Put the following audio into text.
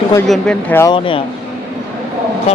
ก็ยืนเป็นแถวเนี่ย